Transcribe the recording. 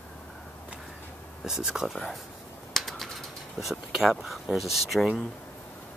This is clever. Lift up the cap, there's a string.